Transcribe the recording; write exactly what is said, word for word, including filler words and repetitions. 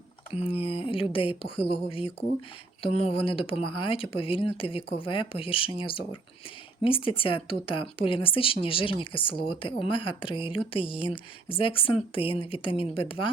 людей похилого віку, тому вони допомагають уповільнити вікове погіршення зору. Містяться тут полінасичені жирні кислоти, омега три, лютеїн, зеаксантин, вітамін В два.